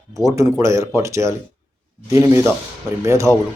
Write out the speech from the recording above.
బోర్డును కూడా ఏర్పాటు చేయాలి. దీని మీద మరి మేధావులు.